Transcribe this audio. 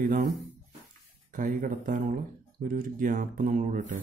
ഇതാണ് കൈ കടത്താനുള്ള ഒരു ഗ്യാപ്പ് നമ്മളിവിടെ ഇട്ടേക്കുന്നത്.